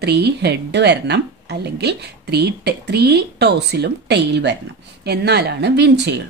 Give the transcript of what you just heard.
3 head വരണം, അല്ലെങ്കിൽ 3 ടോസിലും tail വരണം, എന്നാലാണ് വിൻ ചെയ്യുള്ളൂ.